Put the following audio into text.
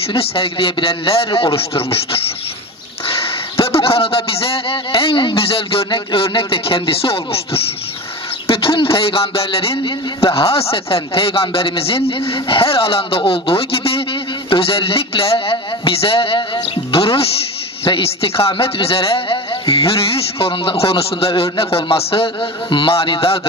Sergileyebilenler oluşturmuştur. Ve bu konuda bize en güzel örnek de kendisi olmuştur. Bütün peygamberlerin ve haseten peygamberimizin her alanda olduğu gibi özellikle bize duruş ve istikamet üzere yürüyüş konusunda örnek olması manidardır.